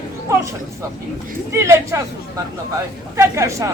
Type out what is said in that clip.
Poszedł sobie. Tyle czasu zmarnowałem. Taka szansa.